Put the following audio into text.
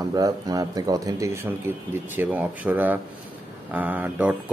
আমরা আপনাকে অথেন্টিকেশন কি দিচ্ছি এবং apsara.com।